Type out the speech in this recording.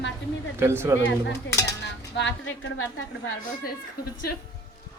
మట్టి మీద తెలుసు కదా విలువ. అడ్వాంటేజ్ అన్న, వాటర్ ఎక్కడ పడితే అక్కడ పారబోసేసుకోవచ్చు.